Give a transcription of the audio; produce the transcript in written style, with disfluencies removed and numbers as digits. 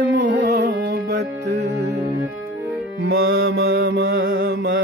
मोहब्बत। मा मा मा।